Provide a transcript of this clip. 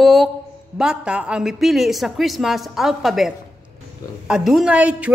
Bata ang mipili sa Christmas alphabet. Adunay.